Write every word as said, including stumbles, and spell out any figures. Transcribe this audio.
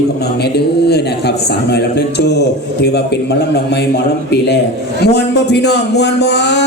ของน้องแนเด้อนะครับสาวน้อยลำเล่นโชว์ถือว่าเป็นหมอลำน้องใหม่หมอลำปีแรกมวนบ่พี่น้องมวนบ่